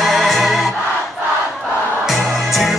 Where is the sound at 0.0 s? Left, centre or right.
Centre.